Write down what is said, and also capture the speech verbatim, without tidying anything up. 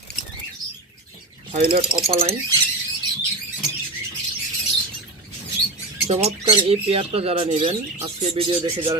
Violet opaline. চমৎকার এই পেয়ারটা যারা নেবেন, আজকে ভিডিও দেখে যারা।